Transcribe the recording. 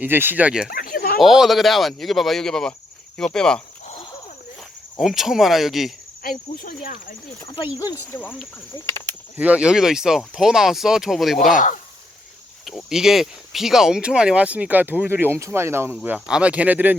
이제 시작이야. 오, look at that one. 여기 봐봐, 여기 봐봐. 이거 빼봐. 엄청 많아, 여기. 아니, 보석이야, 알지? 아빠, 이건 진짜 완벽한데? 여기도 있어. 더 나왔어, 저번에보다. 이게 비가 엄청 많이 왔으니까 돌들이 엄청 많이 나오는 거야. 아마 걔네들은.